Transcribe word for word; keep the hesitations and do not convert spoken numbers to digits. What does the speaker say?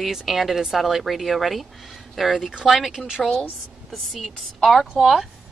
And it is satellite radio ready. There are the climate controls. The seats are cloth.